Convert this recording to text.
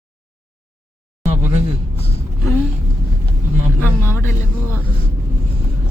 നമ്മ അവിടെ അല്ലേ പോവാറ്?